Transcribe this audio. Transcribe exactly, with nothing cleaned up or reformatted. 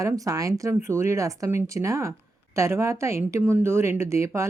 సాయంత్రం సూర్యుడు అస్తమించిన తర్వాత ఇంటి ముందు రెండు దీపాలు.